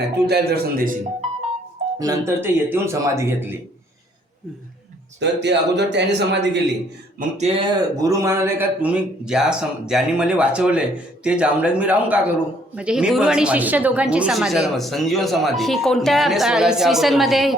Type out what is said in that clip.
तू त्या दर्शन देशील. नंतर ते येथे येऊन समाधी घेतली. तर ते अगोदर त्याने समाधी केली. मग ते गुरु म्हणाले का तुम्ही ज्यांनी मला वाचवले ते जांभळ्यात मी राहून का करू? मी म्हणजे ही गुरु आणि पण समाधी शिष्य दोघांची समाधी गुरु शिष्य आहे. संजीवन समाधी. ही कोणत्या इसवी ज्ञानेश्वराच्या अगोदर. मध्ये?